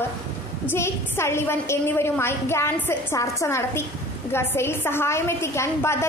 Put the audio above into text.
Jake Sullivan എന്നിവരുമായി ഗാൻസ് ചർച്ച നടത്തി. ഗസയിൽ സഹായമെത്തിക്കാൻ ബദൽ